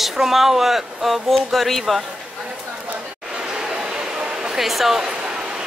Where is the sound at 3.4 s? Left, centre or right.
Centre.